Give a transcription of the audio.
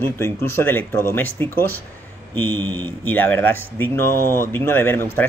Incluso de electrodomésticos, y la verdad es digno de ver. Me gustaría